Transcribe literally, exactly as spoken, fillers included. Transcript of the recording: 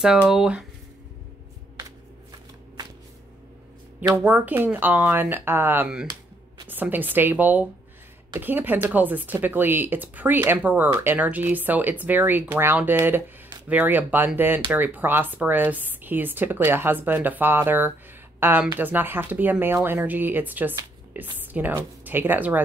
So you're working on um, something stable. The King of Pentacles is typically, it's pre-emperor energy, so it's very grounded, very abundant, very prosperous. He's typically a husband, a father. Um, does not have to be a male energy. It's just, it's, you know, take it as a